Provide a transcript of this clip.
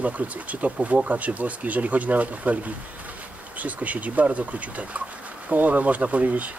Krócej, czy to powłoka, czy woski, jeżeli chodzi nawet o felgi, wszystko siedzi bardzo króciuteńko. Połowę można powiedzieć.